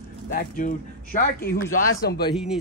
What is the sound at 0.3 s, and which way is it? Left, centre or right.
Speech, left.